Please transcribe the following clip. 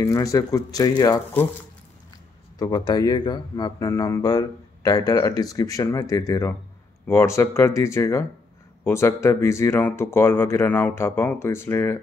इनमें से कुछ चाहिए आपको तो बताइएगा, मैं अपना नंबर टाइटल और डिस्क्रिप्शन में दे दे रहा हूँ, व्हाट्सएप कर दीजिएगा। हो सकता है बिज़ी रहूँ तो कॉल वगैरह ना उठा पाऊँ, तो इसलिए।